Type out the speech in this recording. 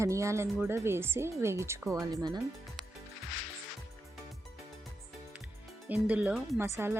ధనియాలను కూడా వేసి వేగించుకోవాలి మనం. ఇందులో మసాలా.